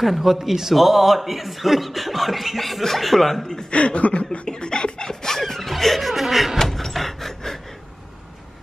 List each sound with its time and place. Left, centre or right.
0.0 s a man's voice: centre
0.7 s speech: centre
3.7 s chuckle: left
4.5 s a sound: left
5.4 s speech: centre
6.6 s a sound: centre